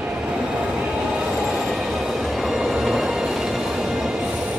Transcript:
(no speech)